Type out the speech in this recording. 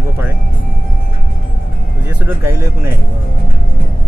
পাৰে। GS ৰোডত গাড়ী লৈ কোনে আহিব আৰু?